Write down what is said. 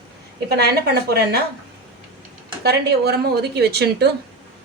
இப்போ நான் என்ன பண்ண போகிறேன்னா, கரண்டியை ஓரமாக ஒதுக்கி வச்சுன்ட்டு.